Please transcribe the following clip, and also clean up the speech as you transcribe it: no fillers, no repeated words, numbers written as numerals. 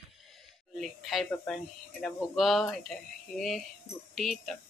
ଖାଇବା ପାଇଁ ଏଇଟା ଭୋଗ, ଏଇଟା ଇଏ ରୁଟି।